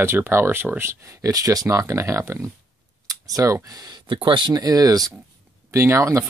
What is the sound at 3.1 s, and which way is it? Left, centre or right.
Speech, right.